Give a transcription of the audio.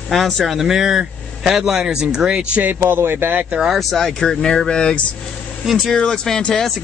OnStar on the mirror. Headliner's in great shape all the way back. There are side curtain airbags. The interior looks fantastic.